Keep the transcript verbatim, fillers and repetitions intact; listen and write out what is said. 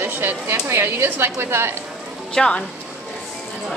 This shit. Yeah, come here. You just like with that. John.